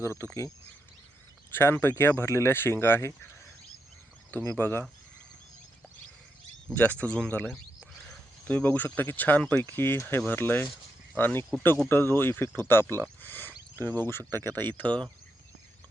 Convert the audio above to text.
करतो की छानपैकी ह्या भरलेल्या शेंगा आहे. तुम्ही बघा, जास्त झूम झालं आहे. तुम्ही बघू शकता की छानपैकी हे भरलं आहे आणि कुठं कुठं जो इफेक्ट होता आपला, तुम्ही बघू शकता की आता इथं.